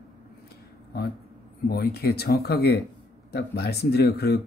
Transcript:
뭐 이렇게 정확하게 딱 말씀드려야.